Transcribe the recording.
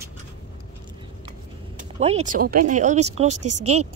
Why it's open? I always close this gate.